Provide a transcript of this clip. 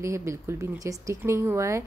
है, बिल्कुल भी नीचे स्टिक नहीं हुआ है।